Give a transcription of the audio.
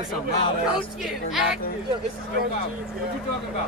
Coach getting active. What you talking about?